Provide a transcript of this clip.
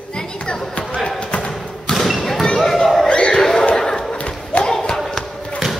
何と。